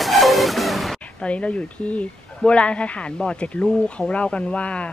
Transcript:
ตอนนี้เราอยู่ที่โบราณสถานบ่อเจ็ดลูกเขาเล่ากันว่า